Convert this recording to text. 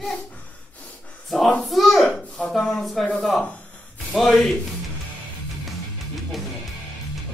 雑。刀の使い方。まあいい。一本の。